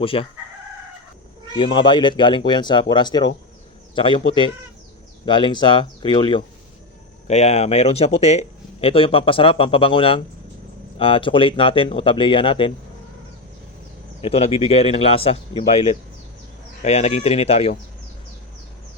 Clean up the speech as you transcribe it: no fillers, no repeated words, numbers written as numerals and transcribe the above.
Po siya. Yung mga violet galing po yan sa Forastero. Tsaka yung puti galing sa Criollo. Kaya mayroon siya puti. Ito yung pampasarap, pampabango ng chocolate natin o tableya natin. Ito nagbibigay rin ng lasa, yung violet. Kaya naging Trinitario.